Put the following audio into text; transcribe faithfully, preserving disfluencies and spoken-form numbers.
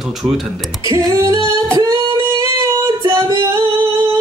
더 좋을 텐데. 큰 아픔이었다면.